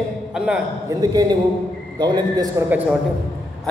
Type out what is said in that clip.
అన్న ఎందుకే నువ్వు గౌన్ ఎందుకు వేసుకొని వచ్చినావు అంటే.